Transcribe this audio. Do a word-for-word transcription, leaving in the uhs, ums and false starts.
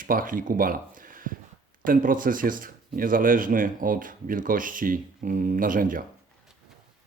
Szpachli Kubala. Ten proces jest niezależny od wielkości narzędzia.